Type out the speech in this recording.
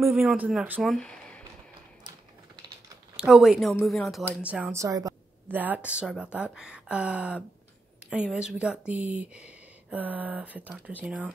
Moving on to the next one. Oh wait, no, moving on to Light and Sound. Sorry about that. Sorry about that. Anyways, we got the Fifth Doctor's, you know.